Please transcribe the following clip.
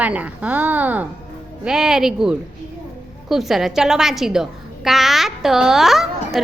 હા, very good, ખૂબ સરસ. ચલો, વાંચી દો. કા ત.